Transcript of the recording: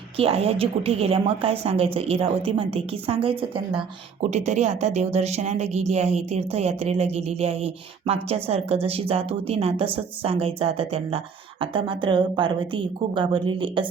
की आयाजी कुठे गेल्या, मग काय सांगायचं? इरावती म्हणते की सांगायचं त्यांना कुठेतरी आता देवदर्शनाला गेली आहे, तीर्थयात्रेला गेलेली आहे, मागच्यासारखं जशी जात होती ना तसंच सांगायचं आता त्यांना. आता मात्र पार्वती खूप घाबरलेली असते.